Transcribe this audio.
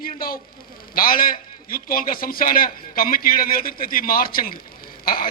ഉണ്ടാവും. നാളെ യൂത്ത് കോൺഗ്രസ് സംസ്ഥാന കമ്മിറ്റിയുടെ നേതൃത്വത്തിൽ മാർച്ചുണ്ട്.